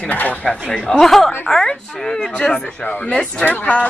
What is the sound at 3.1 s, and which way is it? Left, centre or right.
Speech, centre.